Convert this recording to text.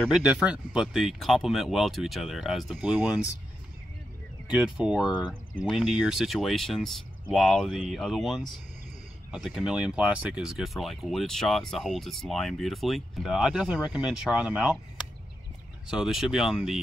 They're a bit different, but they complement well to each other, as the blue ones good for windier situations, while the other ones, like the Chameleon plastic, is good for like wooded shots that holds its line beautifully. And I definitely recommend trying them out. So this should be on the